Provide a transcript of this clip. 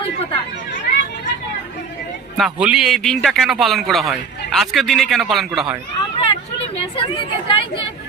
ঐকতান। না, হোলি এই দিনটা কেন পালন করা হয়? আজকের দিনে কেন পালন করা হয়? আমরা অ্যাকচুয়ালি মেসেজ দিতে চাই যে।